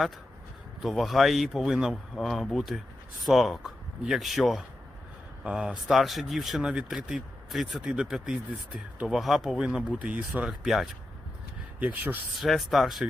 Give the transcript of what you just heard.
То вага її повинна бути 40. Якщо старша дівчина від 30 до 50, то вага повинна бути її 45. Якщо ще старше.